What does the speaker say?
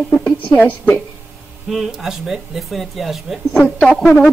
একটু পিছিয়ে আসবে। আসবে, ডেফিনেটলি আসবে। স্যার, তখন।